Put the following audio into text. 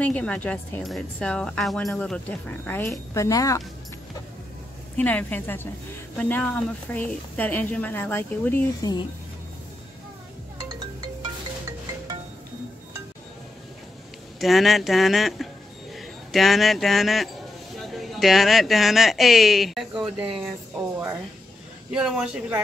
Didn't get my dress tailored, so I went a little different, right? But now, he's not even paying attention. But now I'm afraid that Andrew might not like it. What do you think? Dun it, dun it, dun it, dun it, dun it, dun it, ayy. Go dance, or you know the one she be like,